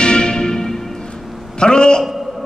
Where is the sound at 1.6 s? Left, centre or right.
Left.